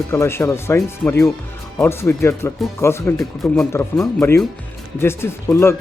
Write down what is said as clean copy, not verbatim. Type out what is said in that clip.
కళాశాల సైన్స్ మరియు ఆర్ట్స్ విద్యార్థులకు కాసుగంటి కుటుంబం తరఫున మరియు జస్టిస్ పుల్లా.